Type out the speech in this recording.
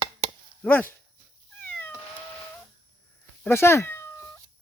Labas. Labas na.